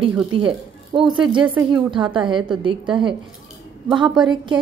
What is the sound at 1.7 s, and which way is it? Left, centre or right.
Speech, centre.